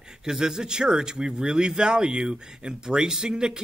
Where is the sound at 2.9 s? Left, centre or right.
Centre.